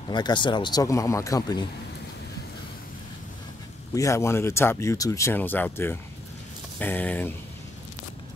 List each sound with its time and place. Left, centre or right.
0.1 s speech: centre
3.9 s speech: centre